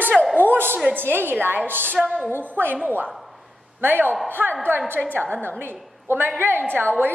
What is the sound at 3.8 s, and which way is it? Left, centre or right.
Speech, right.